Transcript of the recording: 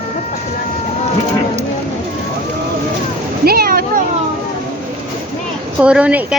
Ne, ito oh. Puro ni.